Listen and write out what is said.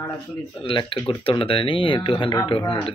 లెక్క గుర్తుండదని 200 200.